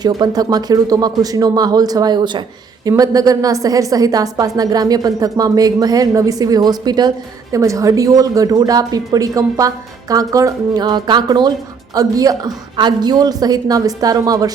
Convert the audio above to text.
પંથકમાં ખેડૂતોમાં ખુશીનો માહોલ છવાયો છે. હિંમતનગરના શહેર સહિત આસપાસના ગ્રામ્ય પંથકમાં મેઘમહેર. નવી સિવિલ હોસ્પિટલ તેમજ હડિયોલ, ગઢોડા, પીપળી કંપા, કાંકણોલ, આગિયોલ સહિતના વિસ્તારોમાં.